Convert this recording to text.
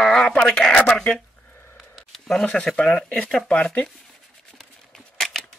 ¿Por qué? ¿Por qué? Vamos a separar esta parte.